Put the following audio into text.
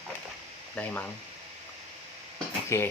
ได้มั้ง โอเค